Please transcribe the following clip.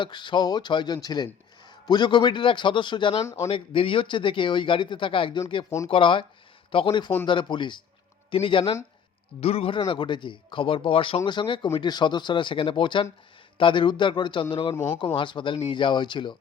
সহ 6 জন ছিলেন। পুজো কমিটির এক সদস্য জানান, অনেক দেরি হচ্ছে দেখে ওই গাড়িতে থাকা একজনকে ফোন করা হয়, তখনই ফোন ধরে পুলিশ। তিনি জানান, দুর্ঘটনা ঘটেছে। খবর পাওয়ার সঙ্গে সঙ্গে কমিটির সদস্যরা সেখানে পৌঁছান। তাদের উদ্ধার করে চন্দননগর মহকুমা হাসপাতালে নিয়ে যাওয়া হয়েছিল।